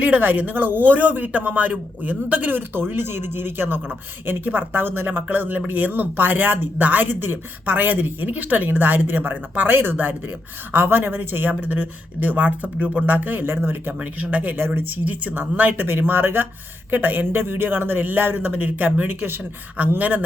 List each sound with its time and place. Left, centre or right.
0.0 s speech: right
15.7 s speech: right